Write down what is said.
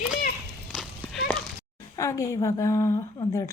ಹಾಗೆ ಇವಾಗ ಒಂದೆರಡು.